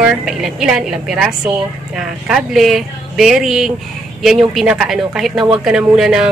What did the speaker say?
Pailan-ilan, ilang piraso, kable, bearing, yan yung pinaka ano, kahit na huwag ka na muna ng